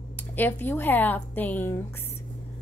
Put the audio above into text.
If you have things